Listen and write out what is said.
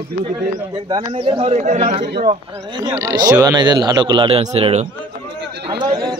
శివన్ అయితే లాట్ ఒక లాట్ కనిస్తాడు.